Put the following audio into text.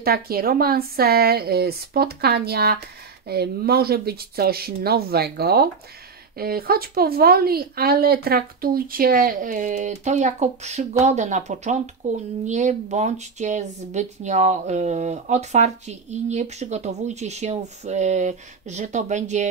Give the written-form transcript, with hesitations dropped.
Takie romanse, spotkania, może być coś nowego. Choć powoli, ale traktujcie to jako przygodę na początku, nie bądźcie zbytnio otwarci i nie przygotowujcie się, że to będzie